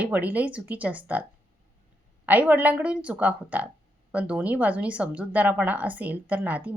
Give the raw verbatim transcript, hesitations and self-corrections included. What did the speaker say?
वडीलही चुकीचे असतात. आई वडिलांकडून चुका होतात, पण दोन्ही बाजूनी समजूतदारपणा असेल तर नाती.